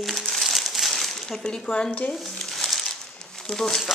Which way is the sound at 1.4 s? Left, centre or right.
Left.